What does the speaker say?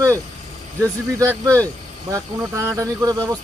JCB ডাকবে বা কোনো টানাটানি করে ব্যবস্থা।